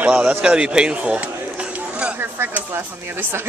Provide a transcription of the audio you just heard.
Wow, that's got to be painful. Her freckles left on the other side.